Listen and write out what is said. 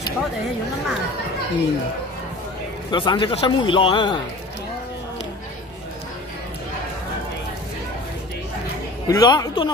Có thể dùng lắm mà. Ừ. Rồi sáng sẽ có sai mùi lo ha. Đó, tôi.